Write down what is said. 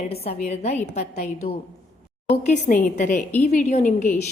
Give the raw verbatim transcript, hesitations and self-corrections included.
ಎರಡು ಸಾವಿರದ ಇಪ್ಪತ್ತೈದು. ಓಕೆ ಸ್ನೇಹಿತರೆ, ಈ ವಿಡಿಯೋ ನಿಮಗೆ ಇಷ್ಟ.